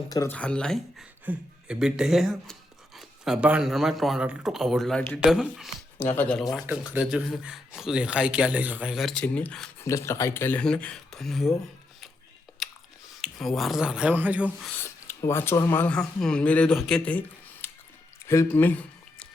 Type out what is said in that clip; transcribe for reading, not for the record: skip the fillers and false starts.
करत हाणलाय. हे बीट हे भांडण माझ्या तोंडात टोका पडला तिथं. एखाद्याला वाटण खरंच हे काय केलंय का काय घरच्यांनी, जसं काय केलं नाही, पण हो वार झालाय माझ्या. वाचवा मला, मी लय धोक्यात आहे. Help me.